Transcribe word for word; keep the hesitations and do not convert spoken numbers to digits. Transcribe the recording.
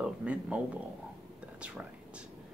Of Mint Mobile. That's right.